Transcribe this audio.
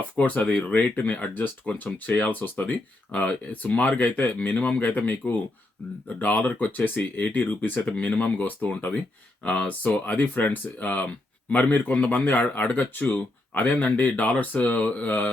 Of course అది రేట్ని adjust కొంచెం చేయాల్సి వస్తుంది. సుమారుగా అయితే మినిమంగా అయితే మీకు డాలర్కి వచ్చేసి 80 రూపీస్ అయితే మినిమంగా వస్తూ ఉంటుంది. సో అది ఫ్రెండ్స్. మరి మీరు కొంతమంది అడగచ్చు, అదేందండి డాలర్స్.